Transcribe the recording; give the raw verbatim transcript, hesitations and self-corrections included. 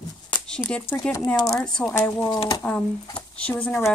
She did forget nail art, so I will, um, she was in a rush.